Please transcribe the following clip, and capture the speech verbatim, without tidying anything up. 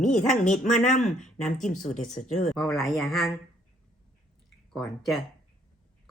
มีทั้งเม็ดมานำน้ำจิ้มสูตรเด็ดสุดเด้อเว้าหลายอย่าห่าง ก่อนจะ